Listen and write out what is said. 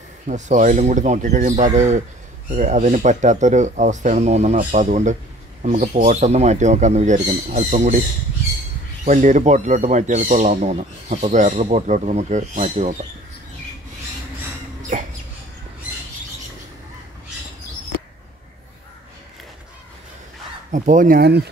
സോയിലും കൂടി നോക്കിക്കഴിയുമ്പോൾ അതിന് പറ്റാത്തൊരു അവസ്ഥയാണെന്ന് തോന്നണം. അപ്പോൾ അതുകൊണ്ട് നമുക്ക് പോട്ടൊന്ന് മാറ്റി നോക്കാമെന്ന് വിചാരിക്കുന്നു. അല്പം കൂടി വലിയൊരു പോട്ടിലോട്ട് മാറ്റിയാൽ കൊള്ളാമെന്ന് തോന്നുന്നു. അപ്പോൾ വേറൊരു പോട്ടിലോട്ട് നമുക്ക് മാറ്റി നോക്കാം. അപ്പോൾ ഞാൻ